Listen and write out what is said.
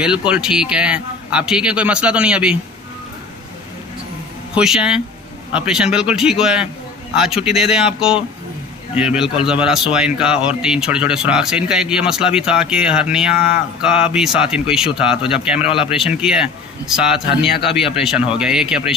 बिल्कुल ठीक है। आप ठीक हैं? कोई मसला तो नहीं अभी? खुश हैं? ऑपरेशन बिल्कुल ठीक हुआ है। आज छुट्टी दे दें आपको। ये बिल्कुल ज़बरदस्त हुआ इनका। और 3 छोटे छोटे सुराख से इनका एक ये मसला भी था कि हर्निया का भी साथ इनको इशू था, तो जब कैमरे वाला ऑपरेशन किया है साथ हर्निया का भी ऑपरेशन हो गया, एक ही ऑपरेशन।